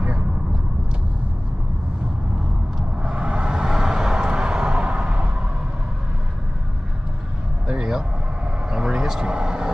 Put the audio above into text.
Here. There you go. Alberta history.